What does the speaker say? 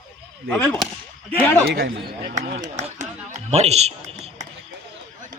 हे काय म्हणजे? मनीष.